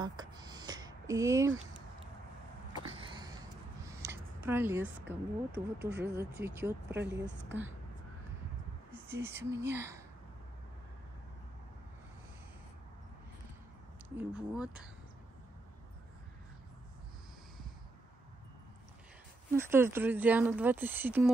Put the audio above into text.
Так. И пролеска. Вот уже зацветет пролеска. Здесь у меня. И вот. Ну что ж, друзья, на 27